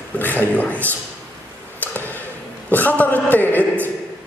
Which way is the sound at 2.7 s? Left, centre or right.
Left.